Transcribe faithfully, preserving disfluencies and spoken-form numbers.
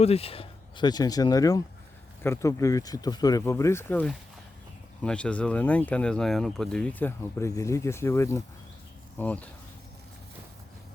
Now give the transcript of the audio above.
Ходить, все чинчинарем. Картоплю від фітофтори побризкали. Наче зелененька, не знаю, а ну подивіться, определіть, якщо видно. От.